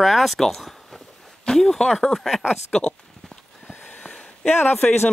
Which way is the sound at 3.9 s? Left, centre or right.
Left.